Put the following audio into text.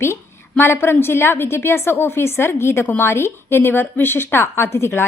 Malappuram ജില്ലാ വിദ്യാഭ്യാസ officer Geethakumari എന്നിവർ വിശിഷ്ട അതിഥികളായി.